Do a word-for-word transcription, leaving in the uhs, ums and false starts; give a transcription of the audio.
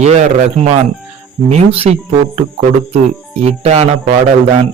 A R Rahman music போட்டு கொடுத்து ஹிட்டான பாடல்தான்.